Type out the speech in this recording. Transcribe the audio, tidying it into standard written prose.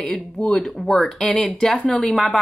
It would work, and it definitely, my